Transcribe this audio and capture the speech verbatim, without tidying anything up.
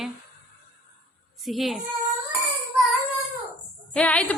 ಸಿಹಿ. ಏ ಆಯ್ತು.